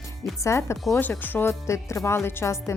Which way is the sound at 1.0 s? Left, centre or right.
Left.